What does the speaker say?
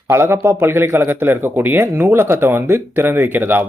அழகப்பா பல்கலைக்கழகத்தில் இருக்கக்கூடிய நூலகத்தை வந்து திறந்து வைக்கிறதா.